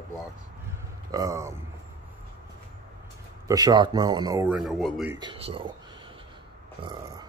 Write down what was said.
Blocks. The shock mount and O-ring are what leak. So.